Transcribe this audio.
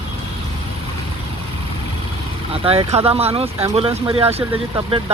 आता एखादा माणूस ॲम्ब्युलन्समध्ये असेल, त्याची तब्येत.